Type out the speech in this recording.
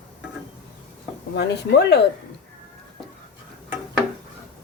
Pemanis mulut.